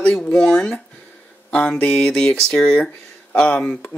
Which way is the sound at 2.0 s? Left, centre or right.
Centre.